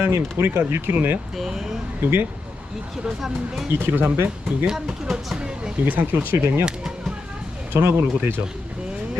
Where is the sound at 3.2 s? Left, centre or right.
Centre.